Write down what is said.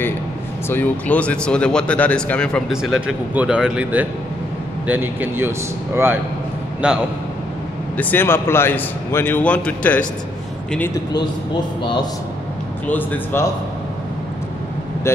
So you close it so the water that is coming from this electric will go directly there. Then you can use. All right, now the same applies when you want to test. You need to close both valves. Close this valve. Then